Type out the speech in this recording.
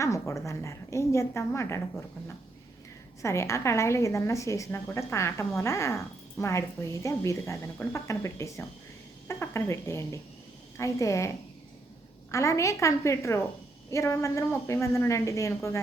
అమ్మకూడదు అన్నారు. ఏం చేద్దాం మాట్లాడుకోరుకున్నాం. సరే, ఆ కళాయిలో ఏదన్నా చేసినా కూడా తాట మూల మాడిపోయేది, అవ్వేది కాదనుకుని పక్కన పెట్టేసాం. అది పక్కన పెట్టేయండి. అయితే అలానే కంప్యూటరు 20 మందిని 30 మందిని ఉండండి దేనికో.